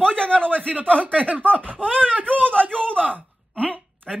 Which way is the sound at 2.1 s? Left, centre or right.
Right.